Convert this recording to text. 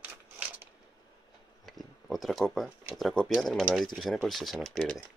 Aquí, otra copia del manual de instrucciones por si se nos pierde.